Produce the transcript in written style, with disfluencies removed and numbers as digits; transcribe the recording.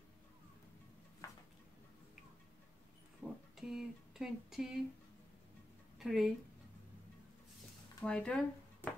40, 23 wider.